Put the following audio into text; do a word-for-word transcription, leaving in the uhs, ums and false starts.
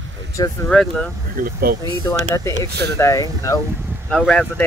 Just a regular. Regular folks. We ain't doing nothing extra today. No, no razzle.